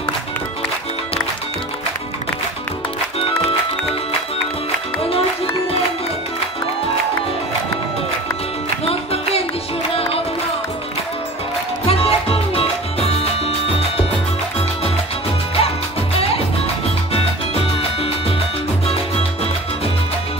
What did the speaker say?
Bon nochi, tur hende. Nos ta bendishoná òf no? Kant'é ku mi.